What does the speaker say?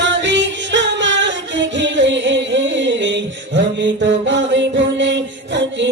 আমাকে ঘিরে, আমি তোমায় ভুলে থাকি।